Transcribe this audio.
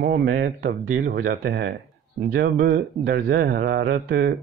में तब्दील हो जाते हैं। जब दर्जा हरारत।